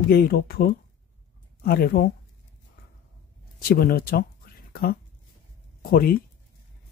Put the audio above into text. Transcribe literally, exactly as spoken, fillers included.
두 개의 로프 아래로 집어넣었죠. 그러니까 고리.